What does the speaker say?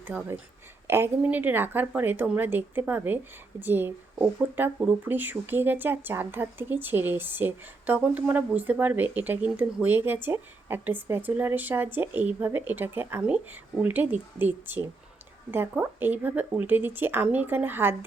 হবে। 1 মিনিট রাখার পরে তোমরা দেখতে পাবে যে ওপরটা পুরোপুরি শুকিয়ে গেছে আর চারধার থেকে ছেড়ে এসছে। তখন তোমরা বুঝতে পারবে এটা কিন্তু হয়ে গেছে। একটা স্প্যাচুলারের সাহায্যে এইভাবে এটাকে আমি উল্টে দিচ্ছি। দেখো, এইভাবে উল্টে দিচ্ছি। আমি এখানে হাত।